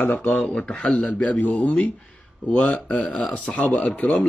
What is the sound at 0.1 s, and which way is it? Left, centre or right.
Speech, left.